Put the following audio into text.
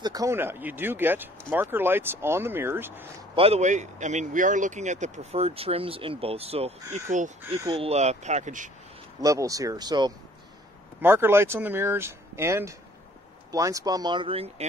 The Kona, you do get marker lights on the mirrors. By the way, I mean, we are looking at the preferred trims in both, so equal package levels here. So marker lights on the mirrors and blind spot monitoring.